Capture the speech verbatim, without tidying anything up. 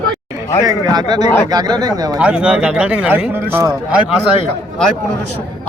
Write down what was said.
গাগরা ট্যাংরা, গাগরা ট্যাংরা। গাগরা ট্যাংরা। আয় পনেরোশো, আয় পনেরোশো।